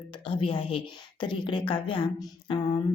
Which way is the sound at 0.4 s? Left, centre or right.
Left.